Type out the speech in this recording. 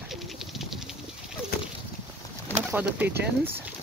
Not for the pigeons.